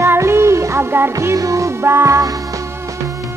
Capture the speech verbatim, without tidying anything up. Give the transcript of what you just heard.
Kali agar dirubah.